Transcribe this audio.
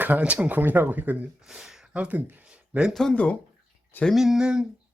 한참 고민하고 있거든요. 아무튼 랜턴도 재밌는.